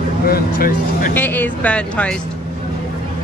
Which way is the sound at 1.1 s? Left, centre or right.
Centre.